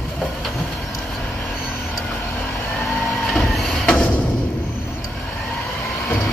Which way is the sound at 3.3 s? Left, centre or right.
Centre.